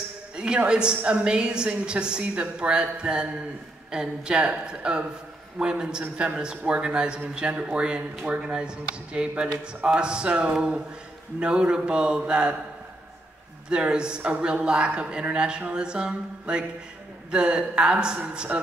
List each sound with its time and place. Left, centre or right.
0.4 s a man's voice: centre
13.7 s a man's voice: centre